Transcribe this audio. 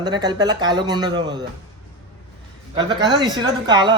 नंतर कल्प्याला कालो गुंड होता. कल्प्या कसा दिसशील तू काला?